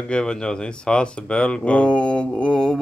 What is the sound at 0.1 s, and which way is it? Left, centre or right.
Speech, centre.